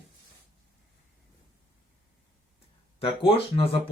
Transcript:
Також на